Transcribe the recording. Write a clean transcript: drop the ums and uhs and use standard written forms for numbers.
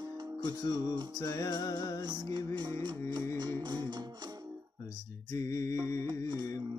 Kutupta yaz gibi özledim.